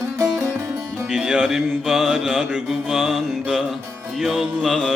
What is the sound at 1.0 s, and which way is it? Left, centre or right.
Mantra, centre.